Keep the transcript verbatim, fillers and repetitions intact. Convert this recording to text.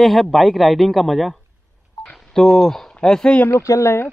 ये है bike riding का मज़ा। तो ऐसे ही हम लोग चल रहे हैं।